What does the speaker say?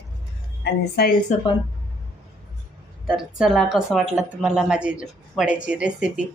आणि साहिलचं पण. तर चला, कसं वाटलं तुम्हाला माझी वड्याची रेसिपी?